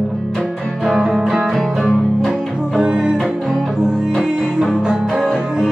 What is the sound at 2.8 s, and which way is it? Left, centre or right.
Music, centre.